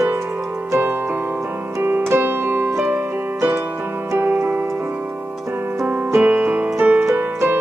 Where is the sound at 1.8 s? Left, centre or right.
Right.